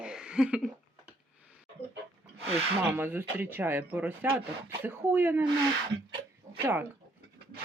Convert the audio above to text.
Ось мама зустрічає поросяток, психує на нас. Так.